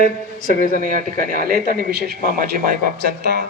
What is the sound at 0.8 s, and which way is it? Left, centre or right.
A man's voice, right.